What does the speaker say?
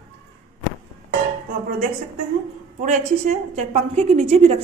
तो आप लोग देख सकते हैं पूरे अच्छे से, चाहे पंखे के नीचे भी रख।